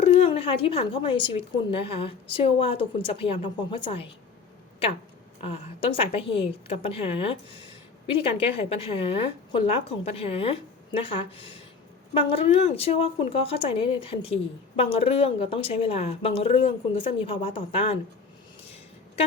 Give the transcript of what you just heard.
เรื่องนะคะที่ผ่านเข้ามาในชีวิตคุณนะคะ เชื่อว่าตัวคุณจะพยายามทำความเข้าใจ กับ ต้นสายปลายเหตุกับปัญหา วิธีการแก้ไขปัญหา ผลลัพธ์ของปัญหานะคะ บางเรื่องเชื่อว่าคุณก็เข้าใจได้ในทันที บางเรื่องก็ต้องใช้เวลา บางเรื่องคุณก็จะมีภาวะต่อต้าน การ